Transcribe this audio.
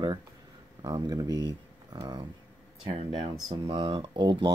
I'm going to be tearing down some old lawn.